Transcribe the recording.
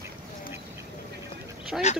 Trying to